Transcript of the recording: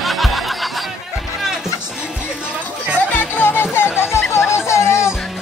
Jangan keluar mesin, jangan keluar mesin.